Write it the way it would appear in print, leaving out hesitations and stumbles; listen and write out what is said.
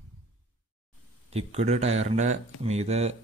Liquid ടയറിന്റെ മീതെ.